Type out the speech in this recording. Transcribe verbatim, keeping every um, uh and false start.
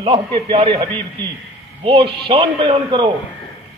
अल्लाह के प्यारे हबीब की वो शान बयान करो।